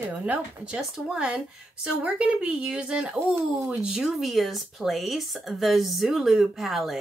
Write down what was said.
Nope, just one. So we're going to be using, oh, Juvia's Place, the Zulu palette.